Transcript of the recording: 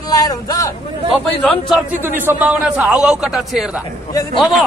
तपाईँ झन् चर्चित हुने सम्भावना छ। How how कटाक्ष हेर्दा। अब।